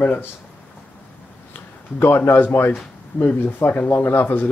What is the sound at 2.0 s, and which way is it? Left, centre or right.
Speech, left.